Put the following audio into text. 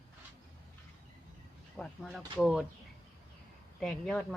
กวักมรกต แตกยอด